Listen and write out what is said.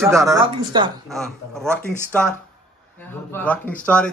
Rocking star. Rocking star, rocking star.